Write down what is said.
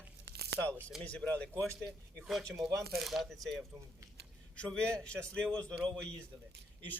Сталося. Ми зібрали кошти і хочемо вам передати цей автомобіль. Щоб ви щасливо, здорово їздили. І